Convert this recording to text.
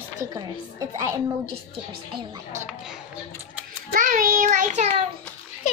Stickers. It's a emoji stickers. I like it. Mommy, my turn.